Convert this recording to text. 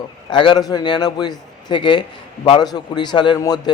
1199 থেকে 1220 সালের মধ্যে।